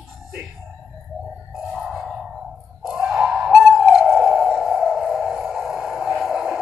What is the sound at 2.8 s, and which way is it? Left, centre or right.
Bird, centre.